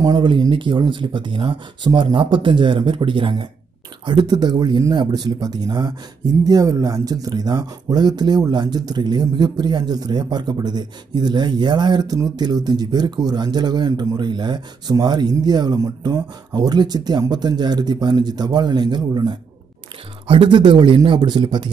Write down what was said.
மாணவர்களின் எண்ணிக்கை எவ்வளோன்னு சொல்லி பார்த்தீங்கன்னா சுமார் 45,000 பேர் படிக்கிறாங்க. அடுத்த தகவல் என்ன அப்படின்னு சொல்லி பார்த்தீங்கன்னா, இந்தியாவில் உள்ள அஞ்சல் துறை தான் உலகத்திலே உள்ள அஞ்சல் துறையிலேயே மிகப்பெரிய அஞ்சல் துறையாக பார்க்கப்படுது. இதில் 7175 பேருக்கு ஒரு அஞ்சலகம் என்ற முறையில் சுமார் இந்தியாவில் மட்டும் 1,55,015 தபால் நிலையங்கள் உள்ளன. அடுத்த தகவல் என்ன அப்படின்னு சொல்லி பார்த்தீங்கன்னா,